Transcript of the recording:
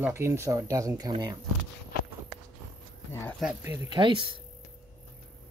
Lock in so it doesn't come out. Now if that be the case,